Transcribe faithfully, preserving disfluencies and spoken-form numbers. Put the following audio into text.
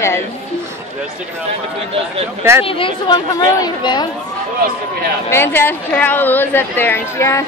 That Hey, there's the one from earlier, Vance. Vance asked her how it was up there, and she asked.